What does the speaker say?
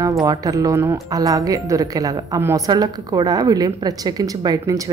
వాటర్లోనూ అలాగే దొరికేలాగా. ఆ మొసళ్ళకు కూడా వీళ్ళేం ప్రత్యేకించి బయట నుంచి.